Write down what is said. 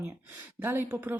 Dalej po prostu.